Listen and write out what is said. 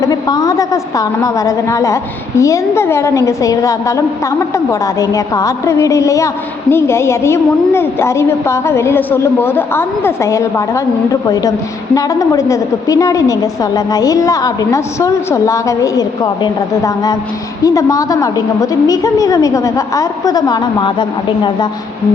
பாதக ஸ்தானமாக வர்றதுனால எந்த வேலை நீங்கள் செய்கிறதா இருந்தாலும் டமட்டம் போடாதீங்க. காற்று வீடு இல்லையா, நீங்கள் எதையும் முன் அறிவிப்பாக வெளியில் சொல்லும்போது அந்த செயல்பாடுகள் நின்று போயிடும். நடந்து முடிந்ததுக்கு பின்னாடி நீங்கள் சொல்லுங்கள். இல்லை அப்படின்னா சொல்லாகவே இருக்கும் அப்படின்றது தாங்க. இந்த மாதம் அப்படிங்கும்போது மிக மிக மிக மிக அற்புதமான மாதம் அப்படிங்கிறது தான்.